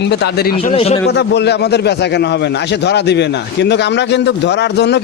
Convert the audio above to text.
তাদের আসলে এসব কথা বললে আমাদের বেচা কেন হবে না, এসে ধরা দিবে না, কিন্তু আমরা কিন্তু ধরার জন্য।